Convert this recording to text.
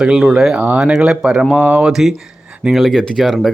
കളിലൂടെ ആനകളെ പരമാവധി നിങ്ങളിലേക്ക് എത്തിക്കാറുണ്ട്.